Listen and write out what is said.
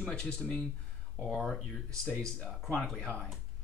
Too much histamine or it stays chronically high.